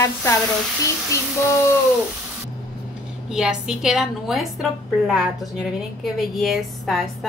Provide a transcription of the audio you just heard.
Sabrosísimo. Y así queda nuestro plato, señores. Miren qué belleza. Esta.